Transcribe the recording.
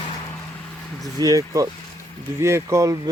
Dwie kolby.